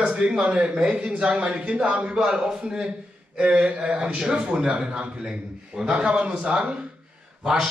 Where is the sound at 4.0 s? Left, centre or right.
Centre.